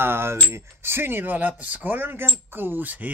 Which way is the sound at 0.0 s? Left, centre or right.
Right.